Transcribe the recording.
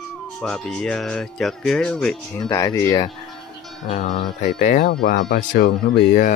Và bị chợt ghế quý vị. Hiện tại thì thầy té và ba sườn nó bị.